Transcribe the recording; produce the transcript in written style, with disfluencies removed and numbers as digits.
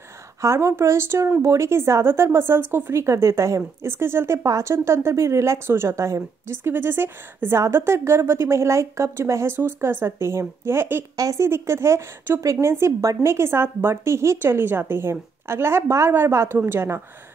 Hormone progesterone body की ज़्यादातर muscles को फ्री कर देता है। इसके चलते पाचन तंत्र भी रिलैक्स हो जाता है, जिसकी वजह से ज़्यादातर गर्भवती महिलाएं कब्ज महसूस कर सकती हैं। यह एक ऐसी दिक्कत है जो प्रेगनेंसी बढ़ने के साथ बढ़ती ही चली जाती है। अगला है बार बार बाथरूम जाना।